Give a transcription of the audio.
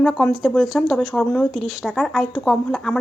আমরা কম দিতে বলেছিলাম, তবে সর্বনিম্ন 30 টাকার, আর একটু কম হলে আমার।